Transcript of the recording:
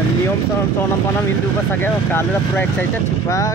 Niyom sonam panam ildupé sage, kalíla pura excited supak.